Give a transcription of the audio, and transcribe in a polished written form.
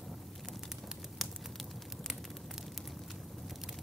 (no speech)